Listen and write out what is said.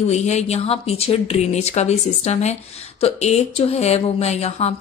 हुई है। यहाँ पीछे ड्रेनेज का भी सिस्टम है, तो एक जो है वो मैं यहाँ।